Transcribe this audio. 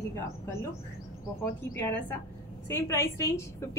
आपका लुक, बहुत ही प्यारा सा, same price range.